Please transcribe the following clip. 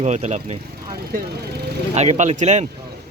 কিভাবে তাহলে আপনি আগে পালিয়েছিলেন?